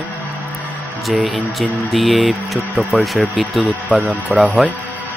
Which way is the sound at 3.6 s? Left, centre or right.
Right.